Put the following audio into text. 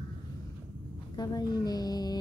かわいいね。